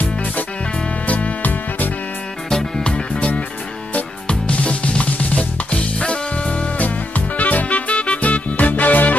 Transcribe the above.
(no speech)